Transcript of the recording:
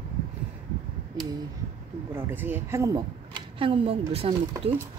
이 뭐라 그러지? 행운목 물산목도.